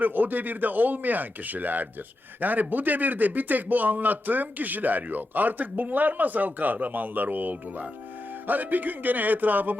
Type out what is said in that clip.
O devirde olmayan kişilerdir. Yani bu devirde bir tek bu anlattığım kişiler yok. Artık bunlar masal kahramanları oldular. Hani bir gün gene etrafımı